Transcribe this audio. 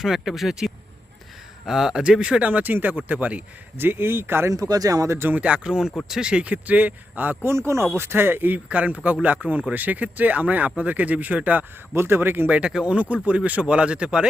একটা বিষয় যে বিষয়টা আমরা চিন্তা করতে পারি যে এই কারেন্ট পোকা যে আমাদের জমিতে আক্রমণ করছে, সেই ক্ষেত্রে কোন কোন অবস্থায় এই কারেন্ট পোকাগুলো আক্রমণ করে, সেক্ষেত্রে আমরা আপনাদেরকে যে বিষয়টা বলতে পারি কিংবা এটাকে অনুকূল পরিবেশও বলা যেতে পারে।